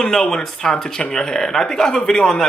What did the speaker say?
Know when it's time to trim your hair. And I think I have a video on that.